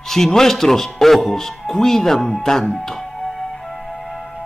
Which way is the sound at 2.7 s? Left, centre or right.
Centre.